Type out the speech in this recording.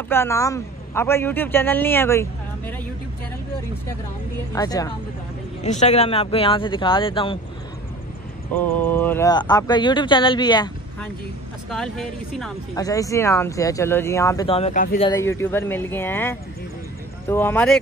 आपका नाम, आपका यूट्यूब चैनल नहीं है कोई? मेरा यूट्यूब चैनल भी और इंस्टाग्राम भी है। अच्छा, इंस्टाग्राम में आपको यहाँ से दिखा देता हूँ। और आपका यूट्यूब चैनल भी है? हाँ जी, अस्काल हेयर इसी नाम से। अच्छा, इसी नाम से है। चलो जी, यहाँ पे तो हमें काफ़ी ज़्यादा यूट्यूबर मिल गए हैं। तो हमारे।